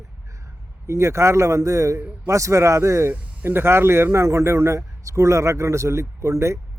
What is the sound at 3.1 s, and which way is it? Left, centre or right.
A man's voice, right.